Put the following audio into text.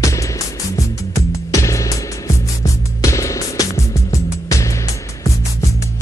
(no speech)